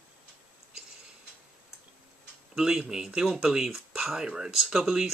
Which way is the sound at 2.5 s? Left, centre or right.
Centre.